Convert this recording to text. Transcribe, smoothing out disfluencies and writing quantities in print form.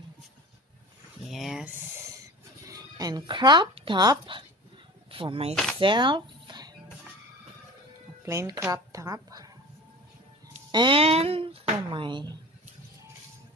Yes. And crop top for myself. A plain crop top. And for my